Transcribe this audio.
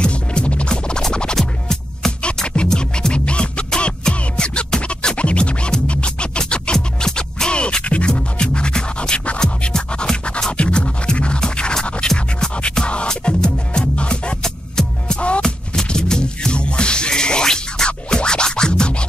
You know my.